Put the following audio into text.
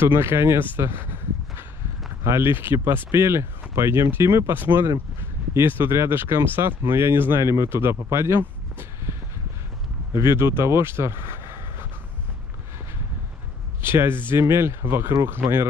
Тут наконец-то оливки поспели. Пойдемте и мы посмотрим. Есть тут рядышком сад, но я не знаю, ли мы туда попадем. Ввиду того, что часть земель вокруг моей.